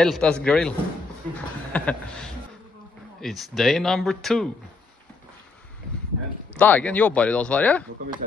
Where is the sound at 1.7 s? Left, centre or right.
Centre.